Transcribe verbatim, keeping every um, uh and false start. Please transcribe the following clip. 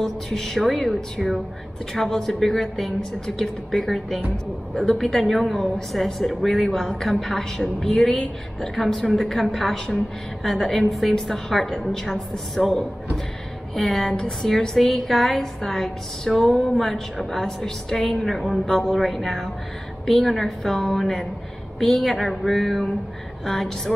To show you to, to travel to bigger things and to give the bigger things. Lupita Nyong'o says it really well: compassion, beauty that comes from the compassion and that inflames the heart and enchants the soul. And seriously guys, like so much of us are staying in our own bubble right now, being on our phone and being at our room, uh, just